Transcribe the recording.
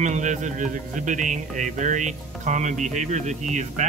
Lizard is exhibiting a very common behavior that he is back.